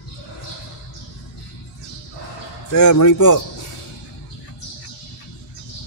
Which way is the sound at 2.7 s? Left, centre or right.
Left.